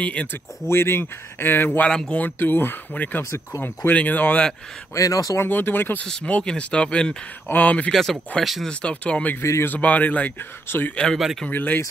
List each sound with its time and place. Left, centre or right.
0.0 s speech: left
0.3 s speech: left
1.9 s speech: centre
2.1 s speech: left
4.9 s speech: left
5.4 s speech: left
6.2 s speech: centre
7.4 s speech: left
7.9 s speech: centre
8.6 s speech: centre
9.4 s a man's voice: left
9.7 s speech: left